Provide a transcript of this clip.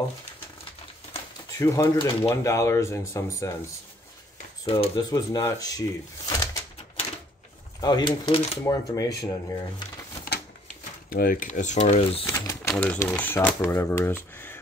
$201 and some cents. So this was not cheap. Oh, he included some more information on here. Like, as far as what his little shop or whatever is.